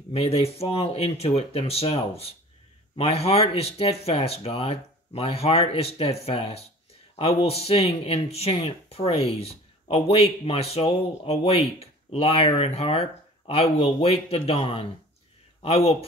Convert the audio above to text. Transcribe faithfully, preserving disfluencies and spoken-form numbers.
May they fall into it themselves. My heart is steadfast, God. My heart is steadfast. I will sing and chant praise. Awake, my soul, awake, lyre and harp. I will wake the dawn. I will